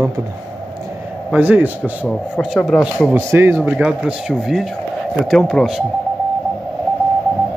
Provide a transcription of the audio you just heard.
Lâmpada. Mas é isso, pessoal. Forte abraço para vocês, obrigado por assistir o vídeo e até um próximo.